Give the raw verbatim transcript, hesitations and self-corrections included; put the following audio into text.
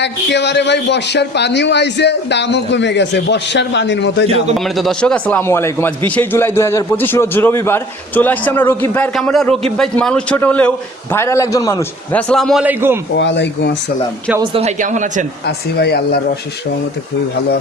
একেবারে ভাই বর্ষার পানিও আইছে, দামও কমে গেছে, বর্ষার পানির মতোই দাম। সম্মানিত দর্শক, আসসালামু আলাইকুম। আজ বিশে জুলাই দুই হাজার পঁচিশ রোজ রবিবার চলে আসছে আমরা রকিব ভাইয়ের খামারে। রকিব ভাই মানুষ ছোট হলেও ভাইরাল একজন মানুষ। ভাই আসসালামু আলাইকুম। ওয়ালাইকুম আসসালাম। কি অবস্থা ভাই, কেমন আছেন? আছি ভাই, আল্লাহর অশেষ রহমতে খুবই ভালো।